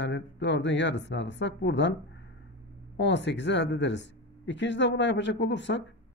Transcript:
Yani 4'ün yarısını alırsak buradan 18'i elde ederiz. İkinci de buna yapacak olursak.